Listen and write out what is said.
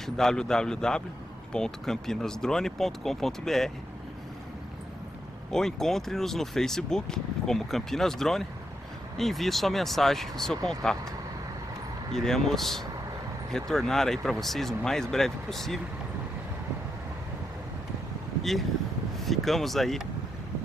www.campinasdrone.com.br ou encontre-nos no Facebook como Campinas Drone e envie sua mensagem, o seu contato. Iremos retornar aí para vocês o mais breve possível. E ficamos aí.